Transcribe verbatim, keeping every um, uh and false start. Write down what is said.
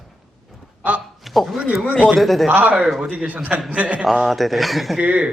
아, 어. 용훈이, 용훈이. 어, 네네네. 아, 어디 계셨나 했네. 아, 네네. 그.